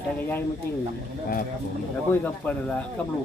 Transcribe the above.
แต่ก็ย้ายมากินนำ ครับผม แล้วคุยกับเพิ่นละกับลูก